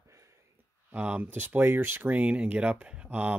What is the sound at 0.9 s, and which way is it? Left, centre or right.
Speech, right.